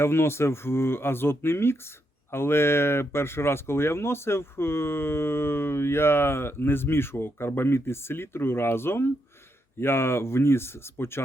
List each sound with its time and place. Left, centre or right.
0.0 s speech: left